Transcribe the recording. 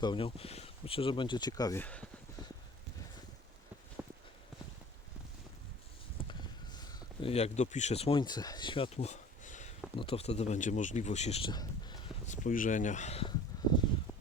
Pełnią. Myślę, że będzie ciekawie. Jak dopisze słońce, światło, no to wtedy będzie możliwość jeszcze spojrzenia.